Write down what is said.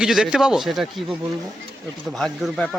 কিছু দেখতে পাবো? সেটা কী করে বলবো, এটা তো ভাগ্যের ব্যাপার।